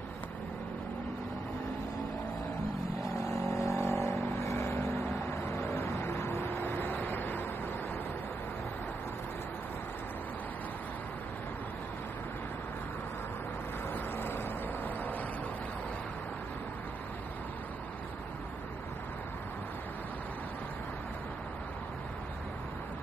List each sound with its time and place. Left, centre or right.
3.2 s vehicle: left
6.6 s vehicle: left
14.1 s vehicle: left